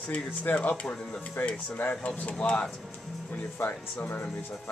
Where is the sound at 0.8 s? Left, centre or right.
Centre.